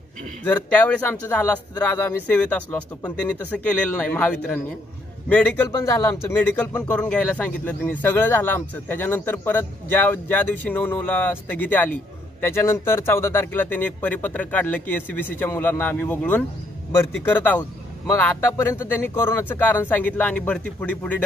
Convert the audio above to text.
जर त्यावेळेस आमचं झालं असतं तर आज आम्ही सेवेत असलो असतो, पण त्यांनी तसं केलेलं नाही. महावितरणने मेडिकल पण झालं आमचं, मेडिकल पण करून घ्यायला सांगितलं त्यांनी, सगळं झालं आमचं. त्याच्यानंतर परत ज्या ज्या दिवशी 9/9ला स्थगिती आली त्याच्यानंतर 14 तारखेला त्यांनी एक परिपत्रक काढलं की SCBCच्या मुलांना आम्ही वगळून भरती करत आहोत. मग आतापर्यंत त्यांनी कोरोनाचं कारण सांगितलं आणि भरती पुढे पुढे.